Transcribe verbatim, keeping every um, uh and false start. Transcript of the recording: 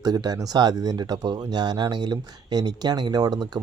കിട്ടാനും സാധ്യതയുണ്ട് കേട്ടോ. അപ്പോൾ ഞാനാണെങ്കിലും എനിക്കാണെങ്കിലും അവിടെ നിൽക്കുമ്പോൾ.